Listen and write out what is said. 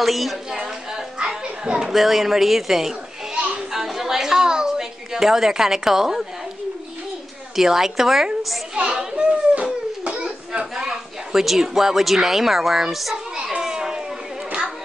Lillian, what do you think? Cold. No, they're kind of cold. Do you like the worms? What would you name our worms?